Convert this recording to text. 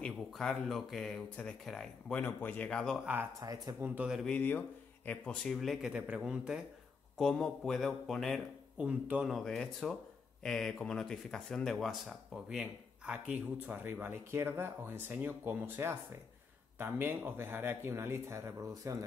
Y buscar lo que ustedes queráis. Bueno, pues llegado hasta este punto del vídeo, es posible que te preguntes cómo puedo poner un tono de esto como notificación de WhatsApp. Pues bien, aquí justo arriba a la izquierda os enseño cómo se hace. También os dejaré aquí una lista de reproducción de